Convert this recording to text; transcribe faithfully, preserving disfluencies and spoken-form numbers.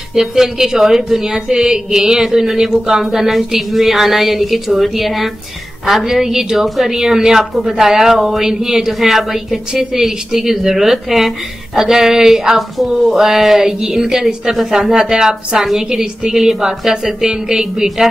जब से इनके शौहर दुनिया से गए हैं तो इन्होंने वो काम करना, टीवी में आना यानी कि छोड़ दिया है। आप जो ये जॉब कर रही हैं, हमने आपको बताया, और इन्हें जो है अब एक अच्छे से रिश्ते की ज़रूरत है। अगर आपको ये इनका रिश्ता पसंद आता है, आप सानिया के रिश्ते के लिए बात कर सकते हैं। इनका एक बेटा।